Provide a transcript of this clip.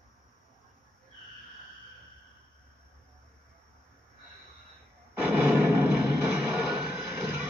(no speech)